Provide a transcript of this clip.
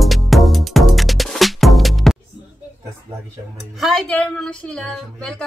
Tapos lagi siyang may... Hi there mga Sheila! Welcome.